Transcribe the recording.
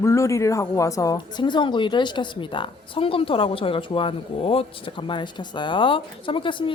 물놀이를 하고 와서 생선구이를 시켰습니다. 성금토라고 저희가 좋아하는 곳 진짜 간만에 시켰어요. 잘 먹겠습니다.